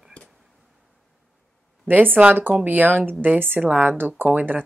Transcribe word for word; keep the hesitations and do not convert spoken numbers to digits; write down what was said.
Desse lado com Biang, desse lado com hidratante.